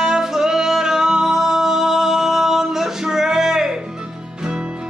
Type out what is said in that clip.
Foot on the train.